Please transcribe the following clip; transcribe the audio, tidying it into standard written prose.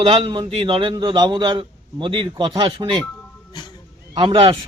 প্রধানমন্ত্রী নরেন্দ্র দামোদর মোদীর কথা শুনে আমরা।